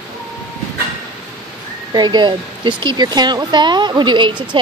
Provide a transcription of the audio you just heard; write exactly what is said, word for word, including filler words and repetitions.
Very good. Just keep your count with that. We'll do eight to ten.